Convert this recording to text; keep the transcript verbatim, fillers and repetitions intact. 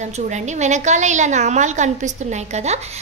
చూడండి, వెనకాల ఇలా నామాలు కనిపిస్తున్నాయి కదా.